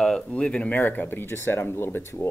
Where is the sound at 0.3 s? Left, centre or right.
Centre.